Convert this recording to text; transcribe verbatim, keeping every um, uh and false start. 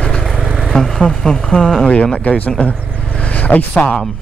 Oh yeah, and that goes into a farm.